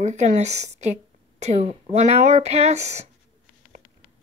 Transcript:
We're gonna stick to 1 hour pass.